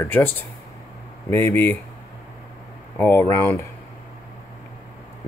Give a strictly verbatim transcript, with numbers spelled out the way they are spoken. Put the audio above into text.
Just maybe all around.